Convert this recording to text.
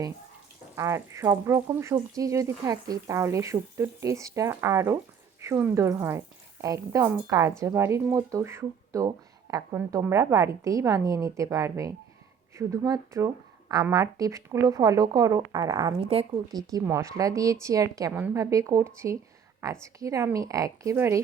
আর সব রকম সবজি যদি থাকে তাহলে শুক্তোর টেস্টটা আরও সুন্দর হয়। একদম কাঁচবাড়ির মতো শুক্তো এখন তোমরা বাড়িতেই বানিয়ে নিতে পারবে। শুধুমাত্র আমার টিপসগুলো ফলো করো। আর আমি দেখো কী কী মশলা দিয়েছি আর কেমনভাবে করছি। আজকের আমি একেবারে।